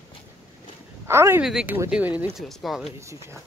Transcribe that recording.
I don't even think it would do anything to a smaller YouTube channel.